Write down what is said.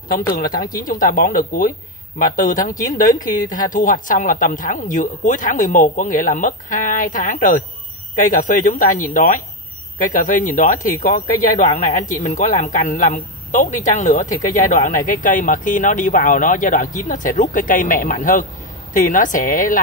Thông thường là tháng 9 chúng ta bón đợt cuối, mà từ tháng 9 đến khi thu hoạch xong là tầm tháng giữa cuối tháng 11, có nghĩa là mất 2 tháng trời cây cà phê chúng ta nhịn đói. Cây cà phê nhịn đói thì có cái giai đoạn này anh chị mình có làm cành làm tốt đi chăng nữa thì cái giai đoạn này cái cây mà khi nó đi vào nó giai đoạn 9 nó sẽ rút cái cây mẹ mạnh hơn, thì nó sẽ